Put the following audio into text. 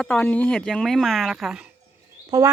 ตอนนี้เห็ดยังไม่มาละค่ะ เพราะว่า